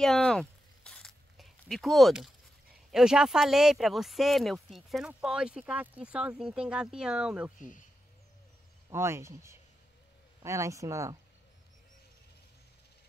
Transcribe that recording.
Gavião. Bicudo, eu já falei pra você, meu filho, que você não pode ficar aqui sozinho. Tem gavião, meu filho. Olha, gente. Olha lá em cima, lá.